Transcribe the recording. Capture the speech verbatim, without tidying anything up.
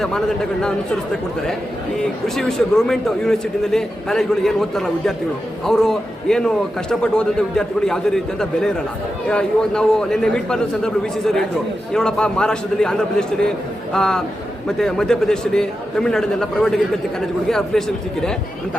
ಮಾನದಂಡಗಳನ್ನ ಅನುಸರಿಸ್ತಾ ಕೊಡ್ತಾರೆ. ಈ ಕೃಷಿ ವಿಶ್ವ ಗೌರ್ಮೆಂಟ್ ಯೂನಿವರ್ಸಿಟಿನಲ್ಲಿ ಕಾಲೇಜ್ಗಳು ಏನು ಓದ್ತಾರಲ್ಲ ವಿದ್ಯಾರ್ಥಿಗಳು, ಅವರು ಏನು ಕಷ್ಟಪಟ್ಟು ಓದಂಥ ವಿದ್ಯಾರ್ಥಿಗಳು ಯಾವುದೇ ರೀತಿಯಂಥ ಬೆಲೆ ಇರಲ್ಲ. ಆ, ಇವಾಗ ನಾವು ನಿನ್ನೆ ಮೀಟ್ ಮಾಡಿದ ಸಂದರ್ಭ V C sir ಹೇಳಿದ್ರು, ನೋಡಪ್ಪ, ಮಹಾರಾಷ್ಟ್ರದಲ್ಲಿ, ಆಂಧ್ರ ಪ್ರದೇಶದಲ್ಲಿ, ಆ, ಮತ್ತೆ ಮಧ್ಯಪ್ರದೇಶದಲ್ಲಿ, ತಮಿಳುನಾಡಲ್ಲೆಲ್ಲ ಪ್ರೈವೇಟ್ ಅಗ್ರಿಕಲ್ಚರ್ ಕಾಲೇಜ್ಗಳಿಗೆ ಅಫಿಲಿಯೇಷನ್ ಸಿಕ್ಕಿದೆ ಅಂತ.